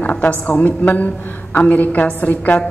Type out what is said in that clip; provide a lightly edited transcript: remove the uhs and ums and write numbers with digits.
Atas komitmen Amerika Serikat.